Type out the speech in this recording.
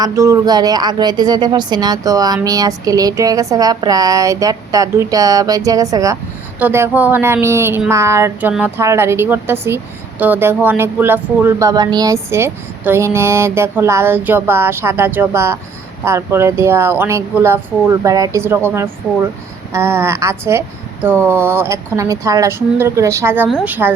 দুর্গারে আগ্রাইতে যেতে পারছি না, তো আমি আজকে লেট হয়ে গেছে গা, প্রায় 1:30 2টা বেজে গেছে গা। তো দেখো ওখানে আমি মার জন্য থালটা রেডি করতেছি। তো দেখো অনেকগুলা ফুল বাবা নিয়ে আইছে। তো এখানে দেখো লাল জবা, সাদা জবা, তারপরে দেয়া অনেকগুলা ফুল, ভ্যারাইটিস রকমের ফুল আছে। তো এখন আমি থালটা সুন্দর করে সাজামু।